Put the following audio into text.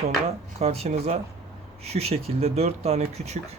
Sonra karşınıza şu şekilde 4 tane küçük.